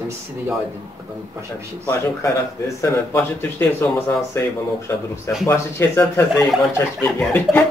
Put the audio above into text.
İstidir yaydır, adam başı pişir. Başım xarabdır. Sənə başı türkdə heç olmasa hansısa heyvana oxşadırıq sən. Başı keçən təzə heyvan kəşf eləyərik.